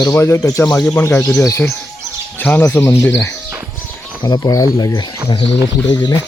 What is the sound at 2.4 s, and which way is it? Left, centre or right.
Speech, left.